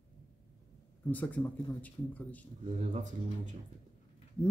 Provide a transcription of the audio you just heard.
Comme ça que c'est marqué dans les Tikkunim Chadashim. Donc le Revav, c'est le monde entier en fait.